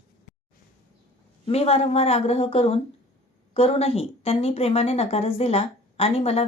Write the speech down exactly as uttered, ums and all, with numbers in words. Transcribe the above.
मी वारंवार आग्रह करून करूनही त्यांनी प्रेमाने नकारच दिला आणि मला.